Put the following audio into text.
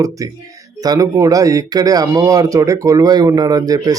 తను కూడా ఇక్కడే అమ్మవారితోటే కొలువై ఉన్నాడు అని చెప్పేసి.